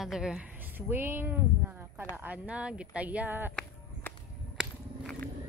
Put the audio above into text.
Another swing nga karaan na gitaya.